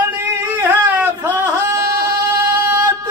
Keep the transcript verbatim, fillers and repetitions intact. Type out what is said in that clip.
है।